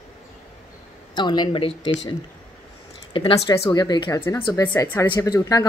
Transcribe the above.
Online meditation. इतना stress हो गया मेरे ख्याल से ना, सुबह 6:30 बजे उठना।